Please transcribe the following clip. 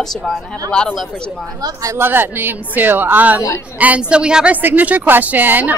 Siobhan. I have a lot of love for Siobhan. I love that name too. And so we have our signature question.